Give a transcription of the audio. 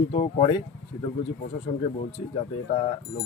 তো করে শীতলকুচি প্রশাসনকে বলছি যাতে এটা।